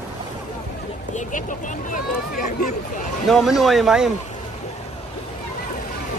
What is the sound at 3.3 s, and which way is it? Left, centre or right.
Speech, centre.